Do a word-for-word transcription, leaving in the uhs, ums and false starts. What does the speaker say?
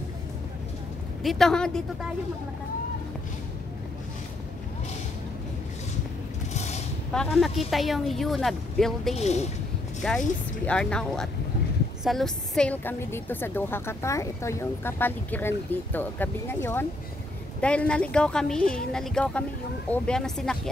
Dito ha, dito tayo maglakad. Para makita yung U na building. Guys, we are now at sa Lusail kami dito sa Doha, Qatar. Ito yung kapaligiran dito. Gabi ngayon. Dahil naligaw kami, naligaw kami yung Uber na sinakyan.